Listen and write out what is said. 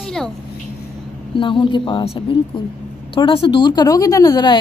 नाखून के पास है बिल्कुल। थोड़ा सा दूर करोगे तो नजर आएगा।